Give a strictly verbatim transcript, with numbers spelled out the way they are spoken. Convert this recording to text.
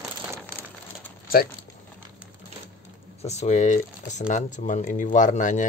Cek sesuai pesanan, cuman ini warnanya.